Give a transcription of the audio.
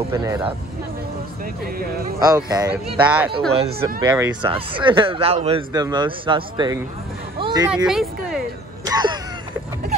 Open it up. Thank you. Okay, that was very sus. That was the most sus thing. Oh, that tastes good.